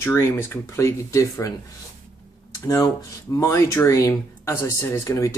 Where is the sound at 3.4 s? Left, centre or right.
Left.